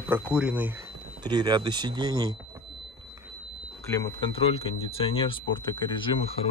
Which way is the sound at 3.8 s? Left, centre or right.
Centre.